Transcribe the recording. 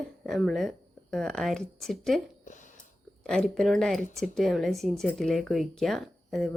നമ്മൾ അരിച്ചിട്ട് അരിപ്പനോണ്ട് അരിച്ചിട്ട് നമ്മൾ ചീനച്ചട്ടിയിലേക്ക് ഒഴിക്കുക.